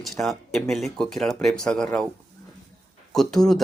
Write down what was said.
MLA Kokkirala Premsagar Rao. Kotturu.